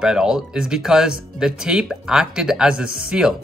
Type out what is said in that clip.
At all is because the tape acted as a seal.